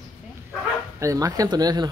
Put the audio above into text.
Además que Antonella se nos